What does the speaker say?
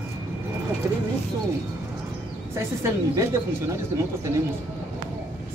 ¿Cómo creen eso? O sea, ese es el nivel de funcionarios que nosotros tenemos.